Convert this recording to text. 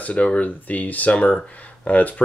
Over the summer. It's